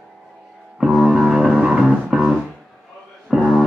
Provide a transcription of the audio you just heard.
(no speech)